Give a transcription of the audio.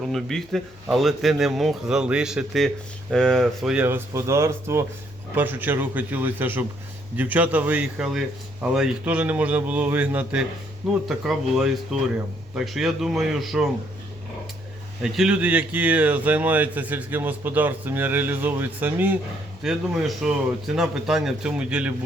Бігти, але ти не мог залишити своє господарство. В першу чергу хотілося, щоб дівчата виїхали, але їх теж не можна було вигнати. Ну, от така була історія. Так що я думаю, що ті люди, які займаються сільським господарством і реалізовують самі, то я думаю, що ціна питання в цьому ділі буде.